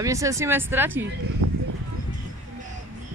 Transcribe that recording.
Hlavně se nesmíme ztratit.